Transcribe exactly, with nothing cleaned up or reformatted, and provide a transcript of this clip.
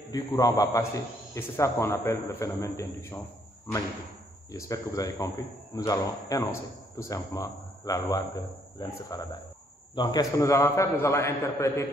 Du courant va passer et c'est ça qu'on appelle le phénomène d'induction magnétique. J'espère que vous avez compris. Nous allons énoncer tout simplement la loi de Lenz-Faraday. Donc, qu'est-ce que nous allons faire? Nous allons interpréter.